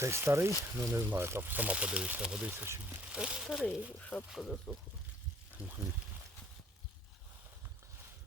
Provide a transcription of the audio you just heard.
Цей старий, ну не знаю, там сама подивишся, годиться чи ні. Та старий, шапка засохла. Мгм.